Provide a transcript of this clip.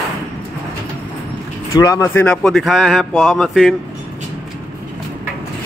चूड़ा मशीन आपको दिखाए हैं, पोहा मशीन।